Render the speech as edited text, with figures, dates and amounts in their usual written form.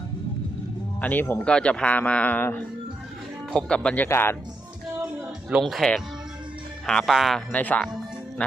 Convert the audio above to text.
อันนี้ผมก็จะพามา พบกับบรรยากาศ ลงแขก หาปลาในสระนะ